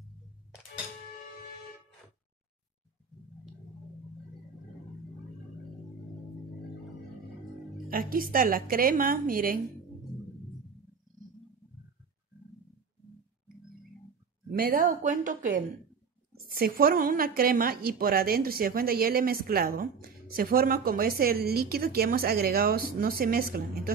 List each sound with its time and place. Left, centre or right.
7.9 s a woman's voice: right
14.5 s a woman's voice: right